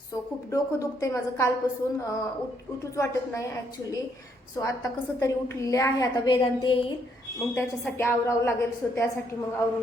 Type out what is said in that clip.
So खूप डोकं दुखतंय माझं कालपासून, उठूच वाटत नाही ॲक्च्युली. सो आता कसं तरी उठलेले आहे. आता वेदांत येईल, मग त्याच्यासाठी आवरावं लागेल. सो त्यासाठी मग आवरून.